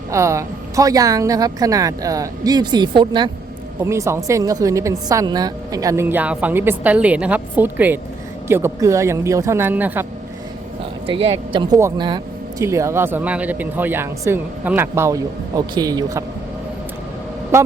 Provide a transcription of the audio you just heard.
ท่อยางนะครับขนาด24 ฟุตนะ ผมมี 2 เส้นก็คือนี้เป็นสั้นนะอีกอันหนึ่งยาวฝั่งนี้เป็นสแตนเลสนะครับ food grade เกี่ยวกับเกลืออย่างเดียวเท่านั้นนะครับ จะแยกจำพวกนะ ที่เหลือก็ส่วนมากก็จะเป็นท่อยาง ซึ่งน้ำหนักเบาอยู่ โอเคอยู่ครับ รอบ